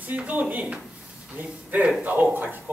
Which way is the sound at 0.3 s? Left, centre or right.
Right.